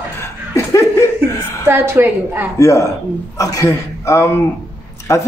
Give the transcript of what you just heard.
Start where you are. Yeah. Okay. I